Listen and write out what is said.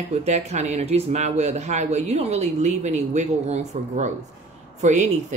With that kind of energy, it's my way or the highway. You don't really leave any wiggle room for growth, for anything.